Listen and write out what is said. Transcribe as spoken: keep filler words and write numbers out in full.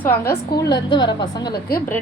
வாங்க, ஸ்கூல்லேருந்து வர பசங்களுக்கு பிரெட்.